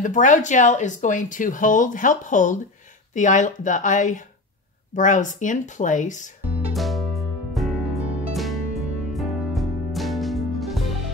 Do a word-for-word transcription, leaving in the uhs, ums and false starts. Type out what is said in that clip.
The brow gel is going to hold, help hold the eye, the eyebrows in place.